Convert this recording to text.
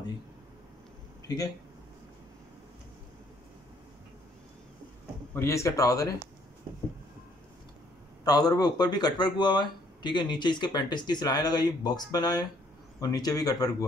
दी, ठीक है। और ये इसका ट्राउज़र है, ट्राउज़र के ऊपर भी कटवर्क हुआ हुआ है, ठीक है। नीचे इसके पेंटिस की सिलाई लगाई, बॉक्स बनाया है और नीचे भी कटवर्क हुआ।